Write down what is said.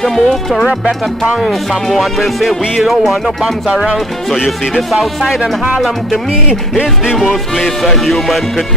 To move to a better tongue. Someone will say we don't want no bums around. So you see the South Side and Harlem to me is the worst place a human could be.